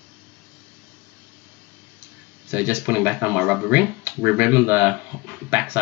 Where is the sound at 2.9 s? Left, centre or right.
Right.